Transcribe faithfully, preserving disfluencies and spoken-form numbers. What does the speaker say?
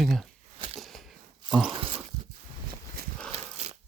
O.